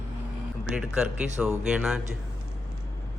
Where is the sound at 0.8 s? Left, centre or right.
Centre.